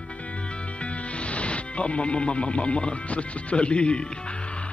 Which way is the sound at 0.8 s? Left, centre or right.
Left.